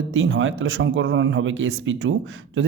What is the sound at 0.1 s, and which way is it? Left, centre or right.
Speech, right.